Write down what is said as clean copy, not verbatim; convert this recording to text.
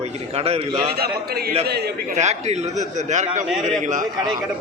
வைக்கிறீங்க? கடை இருக்குதா? இல்லை ஃபேக்ட்ரியிலேருந்து டேரெக்டாக கொடுக்குறீங்களா? கடை.